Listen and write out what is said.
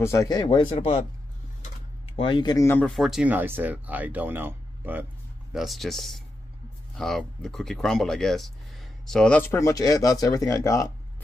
Was like, hey, why is it about, why are you getting number 14? I said, I don't know, but that's just how the cookie crumbled, I guess. So that's pretty much it. That's everything I got.